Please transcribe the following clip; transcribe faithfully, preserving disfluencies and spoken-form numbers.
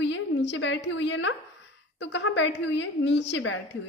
हुई है, नीचे बैठी हुई है ना, तो कहाँ बैठी हुई है? नीचे बैठी हुई।